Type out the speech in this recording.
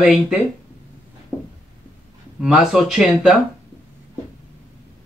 20 más 80.